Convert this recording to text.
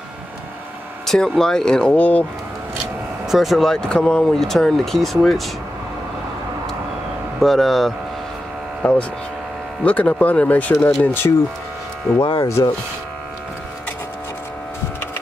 Temp light and oil pressure light to come on when you turn the key switch. But I was looking up under to make sure nothing didn't chew the wires up.